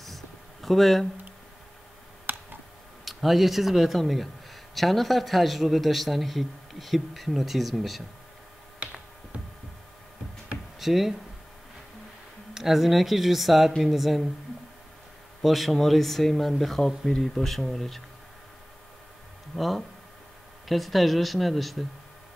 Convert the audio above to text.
خوبه؟ ها، یه چیزی بهتون می‌گم. چند نفر تجربه داشتن هیپنوتیزم بشن؟ چی؟ از اینایی که جور ساعت میندازن، با شماره 3 من به خواب می‌ری، با شماره 4. ها؟ کسی تجربهش نداشته؟